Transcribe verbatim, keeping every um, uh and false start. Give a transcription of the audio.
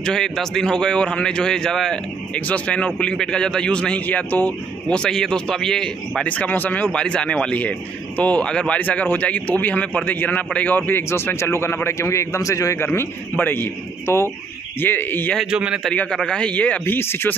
जो है दस दिन हो गए और हमने जो है ज़्यादा एग्जॉस्ट फैन और कूलिंग पैड का ज़्यादा यूज़ नहीं किया, तो वो सही है दोस्तों। अब ये बारिश का मौसम है और बारिश आने वाली है, तो अगर बारिश अगर हो जाएगी तो भी हमें पर्दे गिराना पड़ेगा और फिर एग्जॉस्ट फैन चालू करना पड़ेगा, क्योंकि एकदम से जो है गर्मी बढ़ेगी। तो ये यह जो मैंने तरीका कर रखा है ये अभी सिचुएशन।